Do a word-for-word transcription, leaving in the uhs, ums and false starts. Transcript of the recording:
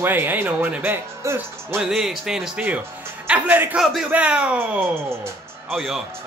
Way, I ain't no running back. Ugh, one leg standing still. Athletic Club Bilbao. Oh, yeah.